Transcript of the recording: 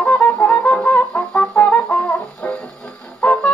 (no speech)